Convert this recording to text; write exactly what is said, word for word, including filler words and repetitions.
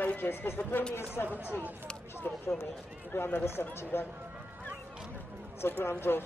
Ages, because the pony is seventy. She's going to kill me. Grandmother seventy-one. So granddaughter.